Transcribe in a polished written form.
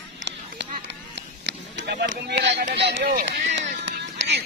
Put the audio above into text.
Kabar gembira kada dong yo.